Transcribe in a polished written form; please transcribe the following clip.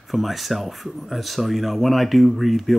for myself. So, you know, when I do rebuild